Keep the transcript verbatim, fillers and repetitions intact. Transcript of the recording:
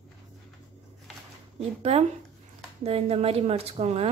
இப்போ இந்த இந்த மாதிரி மடிச்சுக்கோங்க.